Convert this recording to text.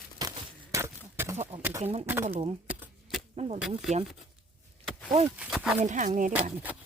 เขาออกอีกกัน มันบ่หลม มันบ่หลมเสียม โอ้ย มันเป็นทางแน่เด้บัดนี้